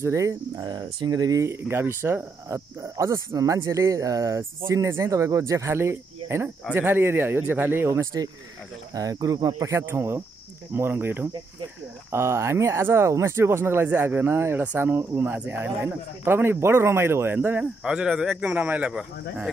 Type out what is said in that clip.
जुरे सिंहदेवी गाविस, अझ मान्छेले चिन्ने चाहिँ तपाईँको जेफाले होइन, जेफाले एरिया हो यो, जेफाले होमस्टे को रूपमा प्रख्यात ठाउँ हो मोरङको यो ठाउँ। हामी आज होमस्टे बस्नको लागि चाहिँ आएको होइन, एउटा सानो उमा चाहिँ आयौँ होइन, तर पनि बडो रमाइलो भयो नि त बिहान। हजुर हजुर, एकदम रमाइलो भयो।